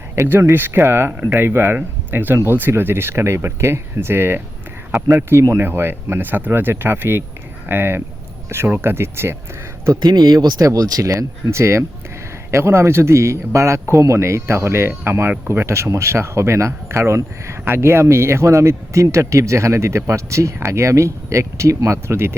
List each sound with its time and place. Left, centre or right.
0.2 s speech: right
10.0 s speech: right